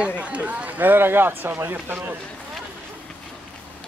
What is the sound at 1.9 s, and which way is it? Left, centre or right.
Speech, right.